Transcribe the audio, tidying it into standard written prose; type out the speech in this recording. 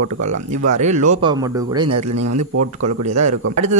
போட்டுக்கொள்ளலாம். இவ்வாறு low power mode கூட இந்த இடத்துல நீங்கள் வந்து போட்டுக்கொள்ளக்கூடியதாக இருக்கும். அடுத்தது.